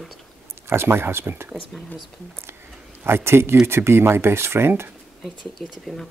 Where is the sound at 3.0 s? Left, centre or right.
Right.